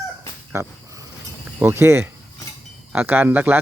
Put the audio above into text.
ครับ โอเค อาการหลักๆ